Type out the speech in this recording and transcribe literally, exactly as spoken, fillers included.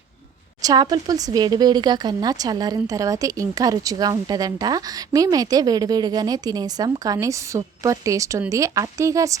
చేపల పులుసు వేడివేడిగా కన్నా చల్లారిన తర్వాత ఇంకా రుచిగా ఉంటుందంట. మేమైతే వేడివేడిగానే తినేసాం, కానీ సూపర్ టేస్ట్ ఉంది. అత్తయ్య గారి.